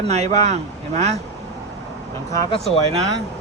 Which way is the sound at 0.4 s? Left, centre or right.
Right.